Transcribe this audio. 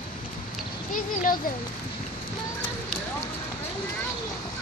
Here's another.